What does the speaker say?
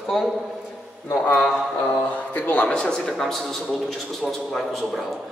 No a keď bol na mesiaci, tak tam si so sebou tú československú vlajku zobral.